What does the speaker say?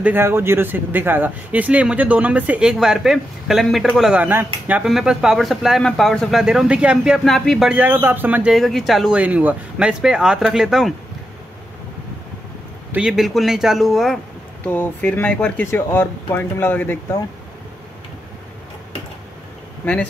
दिखाएगा वो 0 से दिखाएगा। इसलिए मुझे दोनों में से एक वायर पे क्लैम्प मीटर को लगाना है। यहाँ पे मेरे पास पावर सप्लाई है, मैं पावर सप्लाई दे रहा हूँ। देखिए एम्पियर अपने आप ही बढ़ जाएगा तो आप समझ जाइएगा कि चालू हुआ या नहीं हुआ। मैं इस पर हाथ रख लेता हूँ तो ये बिल्कुल नहीं चालू हुआ। तो फिर मैं एक बार किसी और पॉइंट में लगा के देखता हूँ। मैंने इस